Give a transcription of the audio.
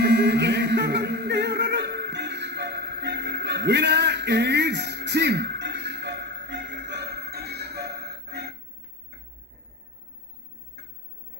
Winner is Team.